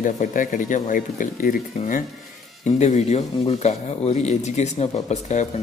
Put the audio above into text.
எஃபெக்டாக கிடைக்க வாய்ப்புகள் இருக்குங்க. இந்த வீடியோ உங்களுக்காக ஒரு எஜுகேஷனல் பர்பஸ்க்காக.